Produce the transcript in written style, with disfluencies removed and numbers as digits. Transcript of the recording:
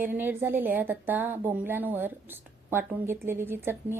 Marinate झालेले आहेत. आता बोंबलांवर वाटून घेतलेली जी चटणी.